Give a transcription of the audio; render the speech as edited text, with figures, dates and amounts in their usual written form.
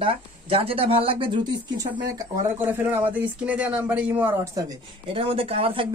যার যেটা ভালো লাগবে দ্রুত স্ক্রিনশট মেরে অর্ডার করে ফেলুন আমাদের স্ক্রিনে দেওয়া নাম্বারে, ইমো আর হোয়াটসঅ্যাপে। এটার মধ্যে কালার থাকবে।